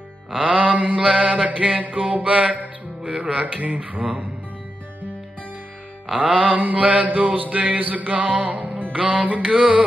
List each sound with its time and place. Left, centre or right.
0.4 s music: right
6.5 s music: right
8.9 s music: right